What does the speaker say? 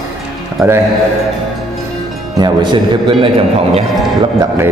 Ở đây nhà vệ sinh khép kín ở trong phòng nhé, lắp đặt đầy.